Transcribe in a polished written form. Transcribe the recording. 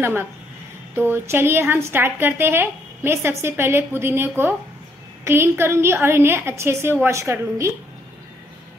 नमक। तो चलिए हम स्टार्ट करते हैं। मैं सबसे पहले पुदीने को क्लीन करूंगी और इन्हें अच्छे से वॉश कर लूंगी।